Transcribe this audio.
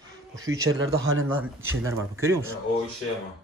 Şu içerilerde halen daha şeyler var. Bak, görüyor musun? O şey ama.